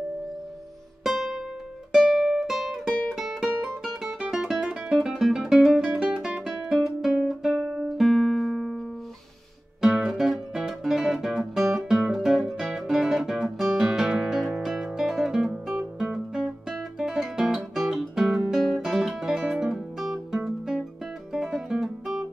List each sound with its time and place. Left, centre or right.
1.0 s music: centre
5.9 s guitar: centre
9.8 s guitar: centre
21.3 s music: centre